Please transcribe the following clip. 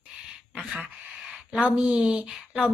นะคะ เรา